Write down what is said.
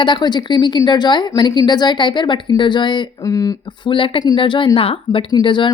দেখো যে ক্রিমি কিন্ডার জয়, মানে কিন্ডার জয় টাইপের, বাট কিন্ডার জয় ফুল একটা কিন্ডার জয় না, বাট কিন্ডার জয়ের।